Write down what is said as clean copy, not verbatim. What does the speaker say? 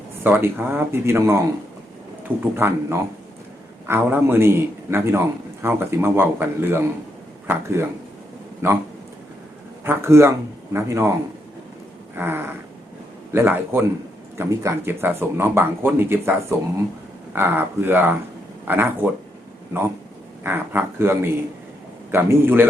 สวัสดีครับพี่ๆน้องๆทุกๆท่านเนาะ เอาละมื้อนี้นะพี่น้องเฮาก็สิมาเว้ากันเรื่องพระเครื่อง เนาะ พระเครื่องนะพี่น้อง หลายๆคนก็มีการเก็บสะสมเนาะบางคนนี่เก็บสะสม เพื่อ อนาคตเนาะ พระเครื่องนี่ ก็มีอยู่ห